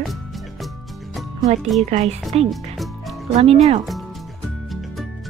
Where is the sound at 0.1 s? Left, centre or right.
Centre.